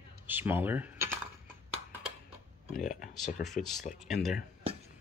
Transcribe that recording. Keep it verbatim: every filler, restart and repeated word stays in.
Smaller. Yeah, sucker fits like in there.